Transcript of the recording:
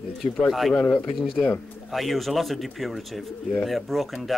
Do you break the roundabout pigeons down? I use a lot of depurative. Yeah. They are broken down.